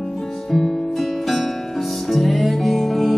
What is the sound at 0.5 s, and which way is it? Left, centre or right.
Music, centre.